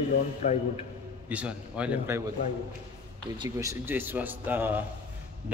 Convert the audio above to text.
On plywood. This one, oil and plywood. Plywood. Which was the